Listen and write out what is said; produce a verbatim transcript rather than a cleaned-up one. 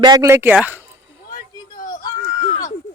Bag লেকে আ।